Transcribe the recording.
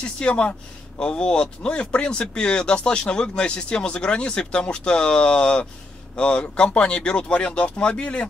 Система. Вот. Ну и, в принципе, достаточно выгодная система за границей, потому что компании берут в аренду автомобили.